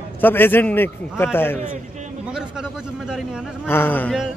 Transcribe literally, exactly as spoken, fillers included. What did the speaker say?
सब एजेंट ने करता है वैसे। मगर उसका तो कोई जिम्मेदारी नहीं है ना इसमें। हाँ। ये।